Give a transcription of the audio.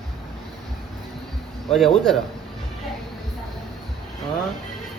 હવે જવું તારે? હા.